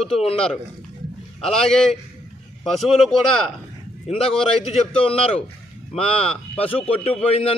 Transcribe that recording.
ఉన్నారు. అలాగే పశువులు కూడా ఇందాక ఒక రైతు చెప్తూ ఉన్నారు, మా పశువు కొట్టుకుపోయిందని.